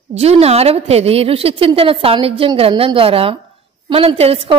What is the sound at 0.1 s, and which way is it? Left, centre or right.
A woman's voice, right.